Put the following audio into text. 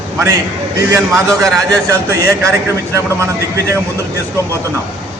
మరి పివిఎన్ మాధవ్ గారి ఆదేశాలతో ఏ కార్యక్రమం ఇచ్చినా కూడా మనం దిగ్విజయంగా ముందుకు తీసుకొని పోతున్నాం.